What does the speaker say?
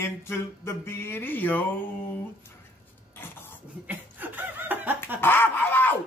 Into the video. Hello!